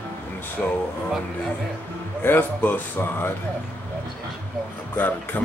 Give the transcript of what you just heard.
And so on the SBus side, I've got it coming.